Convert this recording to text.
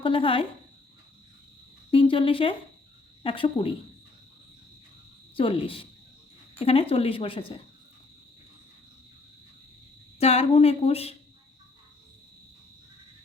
করলে হয় 3 40-এ 120, 40, এখানে 40 বসেছে। 4 গুণ 21।